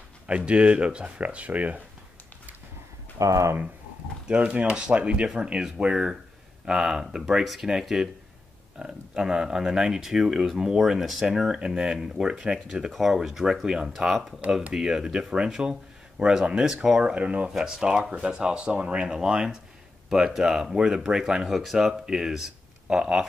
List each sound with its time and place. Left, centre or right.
0.3 s speech: right
3.2 s speech: right
4.3 s speech: right
12.9 s speech: centre